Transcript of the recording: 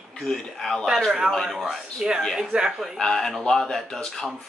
Good allies Better for the allies. Minorize. Yeah, exactly. And a lot of that does come